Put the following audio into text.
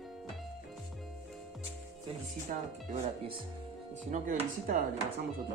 Qué lisita que quedó la pieza. Y si no quedó lisita, le pasamos otra.